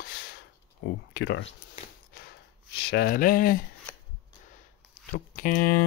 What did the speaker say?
Ooh, cute art. Chalet. Token.